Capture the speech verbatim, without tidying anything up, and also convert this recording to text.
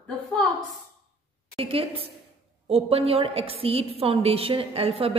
The fox. Kids, open your Exceed Foundation alphabet.